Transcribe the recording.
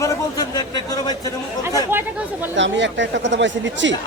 তা আমি একটা একটা কথা পয়সা নিচ্ছি।